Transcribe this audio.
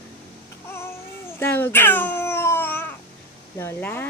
Tawag mo. Lola.